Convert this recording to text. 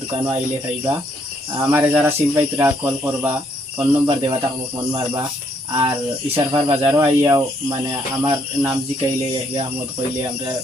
দোকানো আইলে পাইবা। আমারে যারা চিন পাইতরা কল করবা, ফোন নম্বর দেওয়া থাকবো, ফোন মারবা। আর ইসারফার বাজারও আইয়াও মানে আমার নাম জিকাইলে, ইয়াহিয়া আহমদ কইলে আমরা।